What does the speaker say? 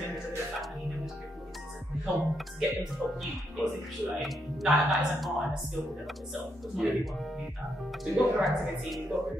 Members of your family, members of your community to help, to get them to help you, basically. Like, that is an art and a skill in and of itself, because not everyone can do that. So we've got proactivity, we've got